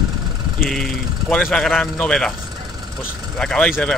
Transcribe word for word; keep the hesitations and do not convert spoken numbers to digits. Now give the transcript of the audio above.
¿Y cuál es la gran novedad? Pues la acabáis de ver.